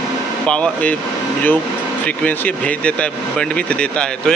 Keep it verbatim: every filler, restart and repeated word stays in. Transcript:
Power जो frequency भेज देता है, बैंडविड्थ देता है। तो।